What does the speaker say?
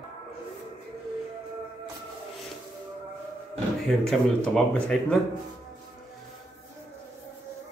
هي نكمل الطبقات بتاعتنا.